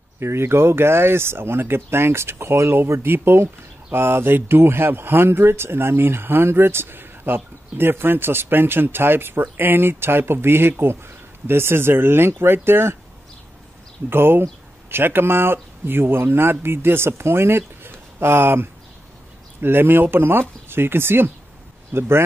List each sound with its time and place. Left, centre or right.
0.2 s speech: right
14.0 s speech: right